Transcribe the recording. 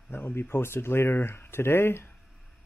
That will be posted later today.